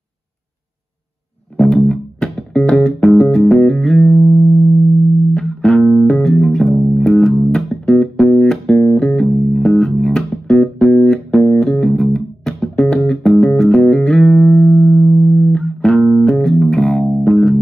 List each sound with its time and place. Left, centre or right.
1.6 s music: centre
5.3 s music: centre
5.8 s music: centre
6.0 s bass guitar: centre
6.9 s music: centre
15.3 s music: centre
15.6 s music: centre